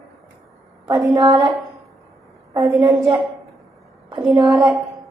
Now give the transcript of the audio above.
14, 15, 16.